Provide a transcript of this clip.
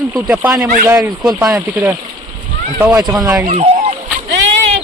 तू त्या पाण्यामध्ये जायला, खोल पाण्यात तिकडं आणि तवायचं म्हणायला लागली. ए.